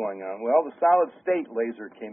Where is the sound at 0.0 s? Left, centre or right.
Centre.